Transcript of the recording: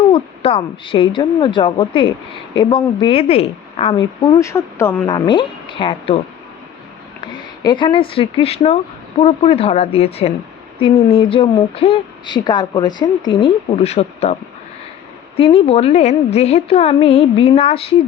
উত্তম, সেই জন্য জগতে এবং বেদে আমি পুরুষোত্তম নামে খ্যাত। এখানে শ্রীকৃষ্ণ পুরোপুরি ধরা দিয়েছেন, তিনি নিজ মুখে স্বীকার করেছেন তিনি পুরুষোত্তম। তিনি বললেন, যেহেতু আমি বিনাশী।